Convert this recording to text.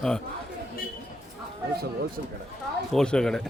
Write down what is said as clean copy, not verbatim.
Wholesale கடை. Wholesale கடை.